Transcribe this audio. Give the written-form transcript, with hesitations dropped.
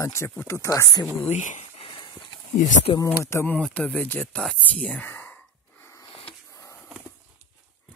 Începutul traseului este multă, multă vegetație.